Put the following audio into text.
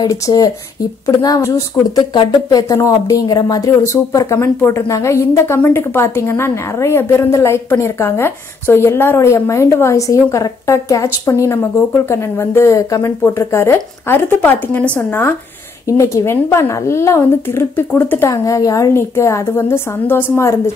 ஆயிடுச்சு, இப்படிதான் ஜூஸ் கொடுத்து கடுப்பேத்தணும் அப்படிங்கிற மாதிரி ஒரு சூப்பர் கமெண்ட் போட்டிருந்தாங்க. இந்த கமெண்ட்டுக்கு பாத்தீங்கன்னா நிறைய பேர் வந்து லைக் பண்ணியிருக்காங்க. ஸோ எல்லாருடைய மைண்ட் வாய்ஸையும் கரெக்டா கேட்ச் பண்ணி நம்ம கோகுல் கண்ணன் வந்து கமெண்ட் போட்டிருக்காரு. அடுத்து பாத்தீங்கன்னு சொன்னா இன்னைக்கு வெண்பா நல்லா வந்து திருப்பி கொடுத்துட்டாங்க யாழினிக்கு. அது வந்து சந்தோஷமா இருந்துச்சு.